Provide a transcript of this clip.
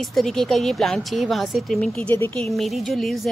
इस तरीके का ये प्लांट चाहिए वहाँ से ट्रिमिंग कीजिए। देखिए मेरी जो लीव्स